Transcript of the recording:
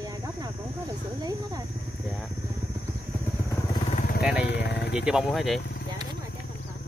Gốc nào cũng có được xử lý hết rồi. Dạ. Cây này về chơi bông luôn hả chị? Dạ đúng rồi, cây hồng thẩm.